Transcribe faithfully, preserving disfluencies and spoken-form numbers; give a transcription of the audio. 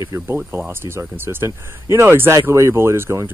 If your bullet velocities are consistent, you know exactly where your bullet is going to.